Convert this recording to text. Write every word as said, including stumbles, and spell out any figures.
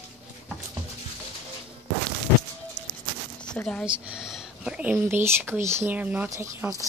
So guys, we're in basically here. I'm not taking off the